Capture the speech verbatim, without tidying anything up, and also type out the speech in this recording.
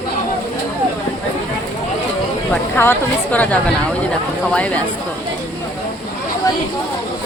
But খাওয়া তো miss করা যাবে না। ওই যে দেখো সবাই ব্যস্ত।